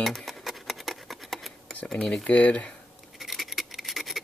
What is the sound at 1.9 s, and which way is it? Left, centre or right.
Speech, centre.